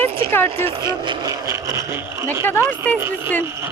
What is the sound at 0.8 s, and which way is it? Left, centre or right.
Speech, right.